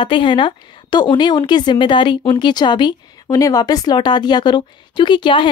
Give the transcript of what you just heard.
हैं ना, तो उन्हें उनकी जिम्मेदारी, उनकी चाबी उन्हें वापस लौटा दिया करो, क्योंकि क्या है।